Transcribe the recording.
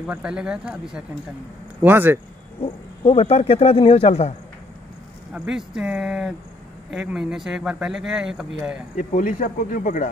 एक बार पहले गया था, अभी सेकंड टाइम। वहाँ से? वो व्यापार कितना दिन हो चलता है? अभी एक महीने से एक बार पहले गया, एक अभी आया। ये पुलिस आपको क्यों पकड़ा?